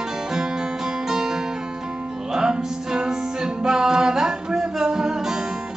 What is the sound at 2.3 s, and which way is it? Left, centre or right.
Music, centre.